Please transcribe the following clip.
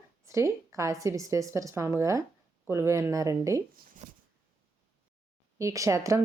శ్రీ కాశీ విశ్వేశ్వర స్వామిగా కొలువై ఉన్నారండి. ఈ క్షేత్రం.